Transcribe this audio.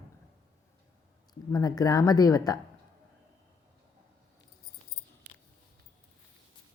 మన గ్రామ దేవత.